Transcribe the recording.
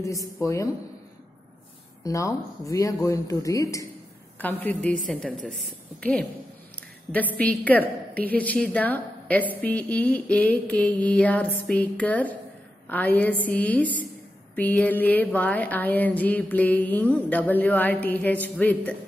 This poem. Now we are going to read, complete these sentences. Okay. The speaker, T-H-E, the S-P-E-A-K-E-R, speaker, I-S is P-L-A-Y-I-N-G, playing, W-I-T-H, with.